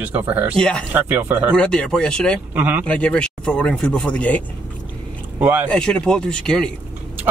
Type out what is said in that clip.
Just go for hers. Yeah. I feel for her. We were at the airport yesterday, and I gave her for ordering food before the gate. Why? I should have pulled it through security.